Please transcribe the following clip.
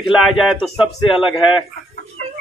दिखलाया जाए तो सबसे अलग है।